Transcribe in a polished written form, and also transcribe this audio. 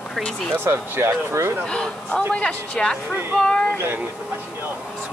Crazy. I also have jackfruit. Oh my gosh, jackfruit bar. And